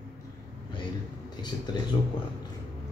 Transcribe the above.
Aí ele tem que ser 3 ou 4.